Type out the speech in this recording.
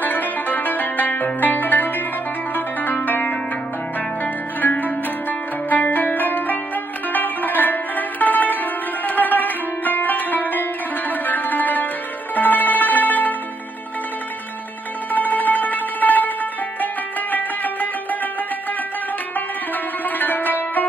(no speech)